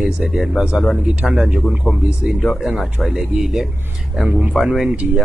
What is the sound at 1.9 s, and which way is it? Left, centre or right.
A man's voice, centre.